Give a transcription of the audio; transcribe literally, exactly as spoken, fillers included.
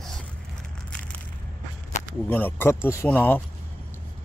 We're gonna cut this one off.